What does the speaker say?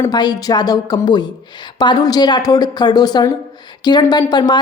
ભાઈ જાદવ કંબોઈ, પારુલ જે રાઠોડ ખરડોસણ, કિરણબેન પરમાર.